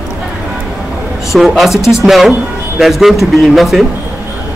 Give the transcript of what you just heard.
So as it is now, there's going to be nothing.